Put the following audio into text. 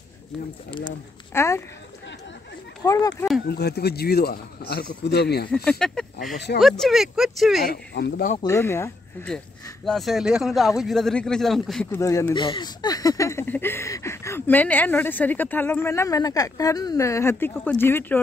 ᱧᱟᱢ ᱠᱟᱜᱼᱟ ᱞᱟᱢ᱾ ᱟᱨ ᱦᱚᱲ ᱵᱟᱠᱷᱨᱟ᱾ ᱩᱱᱠᱩ ᱦᱟᱹᱛᱤ ᱠᱚ ᱡᱤᱣᱤᱫᱚᱜᱼᱟ ᱟᱨ ᱠᱚ ᱠᱩᱫᱟᱹᱣ ᱢᱮᱭᱟ᱾ ᱚᱵᱚᱥᱥᱳᱭ ᱠᱩᱪ ᱵᱷᱤ, ᱠᱩᱪ ᱵᱷᱤ᱾ ᱟᱨ ᱟᱢ ᱫᱚ ᱵᱟᱠᱚ ᱠᱩᱫᱟᱹᱣ ᱢᱮᱭᱟ, ᱴᱷᱤᱠ ᱜᱮᱭᱟ? ᱪᱮᱫᱟᱜ ᱥᱮ ᱞᱟᱹᱭᱟ ᱠᱚ ᱱᱩᱭ ᱫᱚ ᱟᱵᱚᱭᱤᱡ ᱵᱤᱨᱟᱫᱨᱤ ᱠᱟᱱᱟᱭ, ᱪᱮᱫᱟᱜ ᱵᱟᱝ ᱠᱩᱫᱟᱹᱣ ᱮᱭᱟ ᱱᱩᱭ ᱫᱚ? ᱢᱮᱱᱮᱫᱼᱟ ᱱᱚᱰᱮ ᱥᱟᱹᱨᱤ ᱠᱟᱛᱷᱟ ᱟᱞᱚᱢ ᱢᱮᱱᱟ, ᱢᱮᱱ ᱟᱠᱟᱫ ᱠᱷᱟᱱ ᱦᱟᱹᱛᱤ ᱠᱚᱠᱚ ᱡᱤᱣᱤᱫ ᱨᱩᱣᱟᱹᱲ᱾